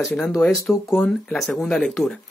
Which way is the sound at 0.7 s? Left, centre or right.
Left.